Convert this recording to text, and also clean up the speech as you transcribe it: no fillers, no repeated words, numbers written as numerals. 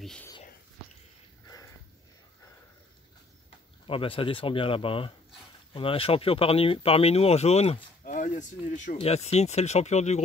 Oh ben ça descend bien là-bas, hein. On a un champion parmi nous en jaune. Ah, Yacine, il est chaud. Yacine, c'est le champion du groupe.